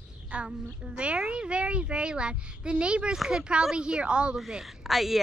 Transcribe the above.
Very, very, very loud. The neighbors could probably hear all of it. Yeah.